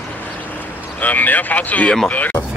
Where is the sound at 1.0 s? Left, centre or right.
Left.